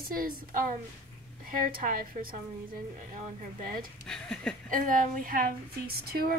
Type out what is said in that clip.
This is hair tie for some reason on her bed. And then we have these two.